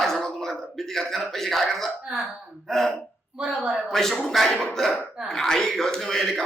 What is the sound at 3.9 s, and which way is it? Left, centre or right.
Speech, centre.